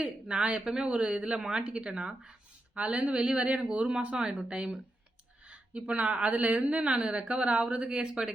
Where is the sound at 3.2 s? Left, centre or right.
Centre.